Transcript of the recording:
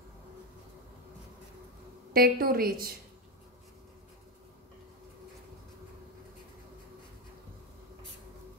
Take to reach.